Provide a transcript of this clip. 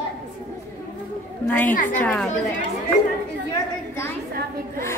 Nice job. Is your Earth dying?